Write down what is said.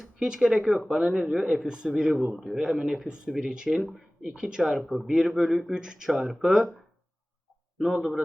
Hiç gerek yok. Bana ne diyor? F üssü 1'i bul diyor. Hemen f üssü 1 için 2 çarpı 1 bölü 3 çarpı ne oldu burası?